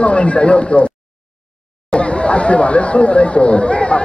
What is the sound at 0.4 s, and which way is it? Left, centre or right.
Speech, left.